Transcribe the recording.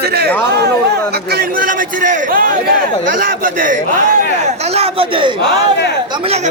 மக்களின் முதலமைச்சரே தளபதி, தளபதி, தமிழக.